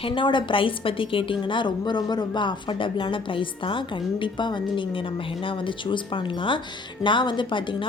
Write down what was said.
ஹென்னாவோட price பற்றி கேட்டிங்கன்னா ரொம்ப ரொம்ப ரொம்ப அஃபோர்டபுளான ப்ரைஸ் தான். கண்டிப்பாக வந்து நீங்கள் நம்ம ஹென்னா வந்து சூஸ் பண்ணலாம். நான் வந்து பார்த்திங்கன்னா